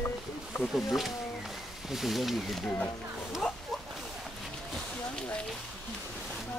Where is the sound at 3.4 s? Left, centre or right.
Centre.